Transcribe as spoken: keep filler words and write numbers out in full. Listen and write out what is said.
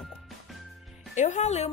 Eu ralei o